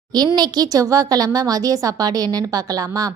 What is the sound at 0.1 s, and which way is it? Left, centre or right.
A woman's voice, right.